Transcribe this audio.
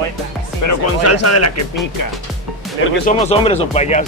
Pero con salsa de la que pica. Porque somos hombres o payasos.